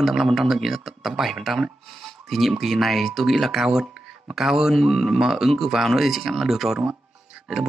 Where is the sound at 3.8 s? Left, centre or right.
Centre.